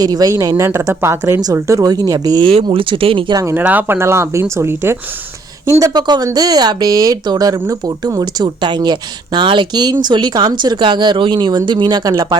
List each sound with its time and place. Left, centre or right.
0.0 s speech: right
1.9 s speech: right
2.6 s speech: right
3.6 s speech: right
5.9 s speech: right